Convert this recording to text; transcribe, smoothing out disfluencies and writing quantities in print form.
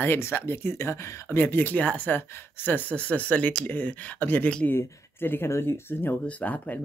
Ansvar, om jeg gider, om jeg virkelig har så lidt, om jeg virkelig slet ikke har noget liv, siden jeg overhovedet svarer på alle.